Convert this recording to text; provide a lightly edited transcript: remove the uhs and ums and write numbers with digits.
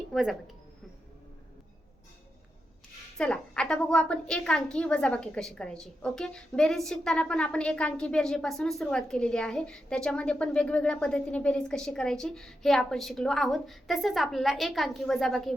वजाबाकी. चला, आता बघू आपण एक अंकी वजाबाकी कशी करायची. ओके, बेरीज शिकताना पण आपण एक अंकी बेरजेपासूनच सुरुवात केलेली आहे. त्याच्यामध्ये पण वेगवेगळ्या पद्धतीने बेरीज कशी करायची हे आपण शिकलो आहोत. तसंच आपल्याला एक अंकी वजाबाकी.